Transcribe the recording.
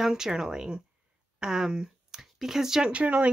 Junk journaling. Because junk journaling